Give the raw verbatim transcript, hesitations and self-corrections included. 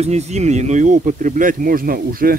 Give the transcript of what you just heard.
Зимний, но его употреблять можно уже.